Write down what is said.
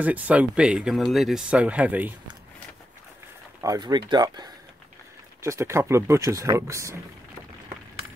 Because it's so big and the lid is so heavy, I've rigged up just a couple of butcher's hooks.